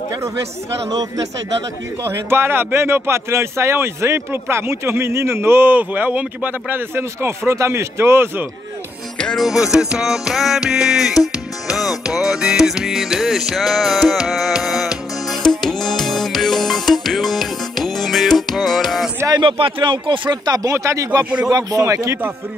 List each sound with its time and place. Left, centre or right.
0.8 s speech: right
2.0 s speech: right
9.4 s music: centre
19.9 s speech: right
20.7 s speech: right
21.5 s speech: right